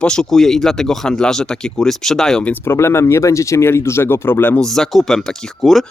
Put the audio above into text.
poszukuje i dlatego handlarze takie kury sprzedają, więc problemem nie będziecie mieli dużego problemu z zakupem takich kur.